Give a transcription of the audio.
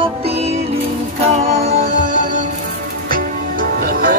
Piling ka.